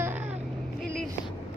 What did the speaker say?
Bilis.